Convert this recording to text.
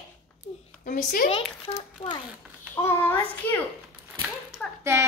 Let me see. Bigfoot white. Oh, that's cute. Bigfoot.